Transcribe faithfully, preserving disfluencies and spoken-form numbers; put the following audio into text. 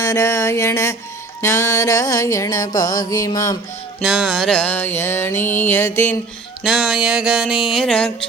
நாராயண நாராயண பாகி மாம் நாராயணீயத்தின் நாயகனே ரக்ஷ.